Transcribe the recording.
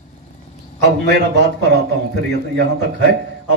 अब मेरा बात पर आता हूं, फिर यहां तक है। अब।